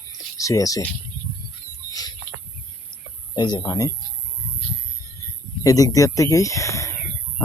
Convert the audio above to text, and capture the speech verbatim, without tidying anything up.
শুয়ে শুয়ে। এই যে পানি এদিক দিয়ে থেকেই।